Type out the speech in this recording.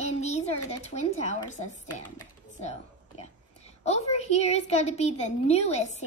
And these are the Twin Towers that stand. So, yeah. Over here is going to be the newest.